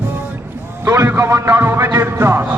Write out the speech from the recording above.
তুলি কমান্ডার অভিজিৎ দাস।